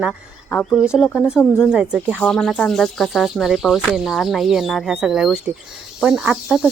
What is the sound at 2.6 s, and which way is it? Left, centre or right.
Speech, centre.